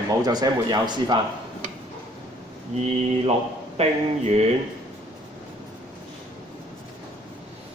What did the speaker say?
冇就寫沒有，示範。二氯丁烷。